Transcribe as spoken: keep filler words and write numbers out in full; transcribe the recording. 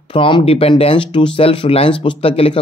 From Dependence to Self Reliance पुस्तक के लेखक।